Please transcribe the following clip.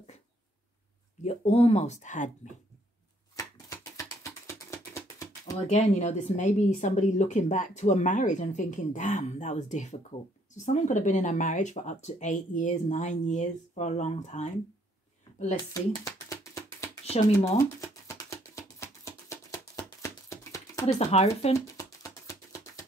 You almost had me. Or again, you know, this may be somebody looking back to a marriage and thinking, damn, that was difficult. So someone could have been in a marriage for up to 8 years, 9 years, for a long time. But let's see. Show me more. What is the Hierophant?